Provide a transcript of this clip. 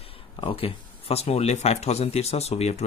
Okay, फर्स्टमा उसले 5000 तिर्छ, so we have to.